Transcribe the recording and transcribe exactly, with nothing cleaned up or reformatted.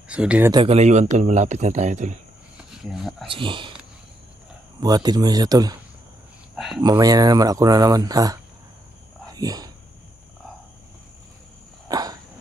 So di na tayo kalayuan, tol. Malapit na tayo, tol. Kaya nga. Sige. Buhatin mo yun siya, tol. Mamaya na naman, ako na naman, ha? Sige.